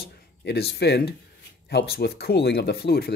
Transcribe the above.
It is finned, helps with cooling of the fluid for the